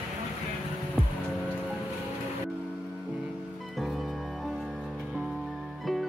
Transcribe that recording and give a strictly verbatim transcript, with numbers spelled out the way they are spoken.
Hmm.